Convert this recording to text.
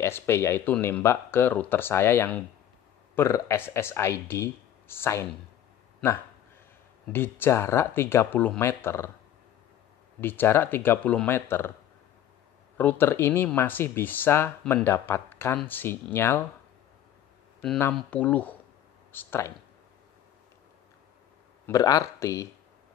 ISP, yaitu nembak ke router saya yang ber-SSID Sign. Nah, di jarak 30 meter, router ini masih bisa mendapatkan sinyal 60 strength. Berarti